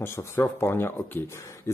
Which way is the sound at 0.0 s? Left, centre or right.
Left.